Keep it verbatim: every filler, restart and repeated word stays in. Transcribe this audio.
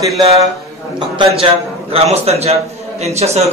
भक्तांच्या, ग्रामस्थांच्या यांच्या सह.